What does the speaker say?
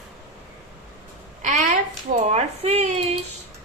F for fish.